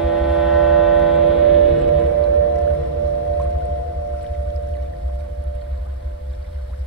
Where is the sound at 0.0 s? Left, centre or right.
Right.